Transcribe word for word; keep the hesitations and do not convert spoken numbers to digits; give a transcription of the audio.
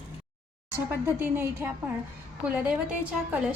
अशा पद्धतीने इथे आपण कुलदेवतेच्या कलश.